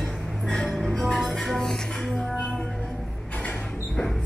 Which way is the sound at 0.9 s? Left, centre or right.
Centre.